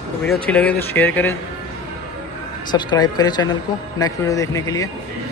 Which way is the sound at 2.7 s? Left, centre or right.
Centre.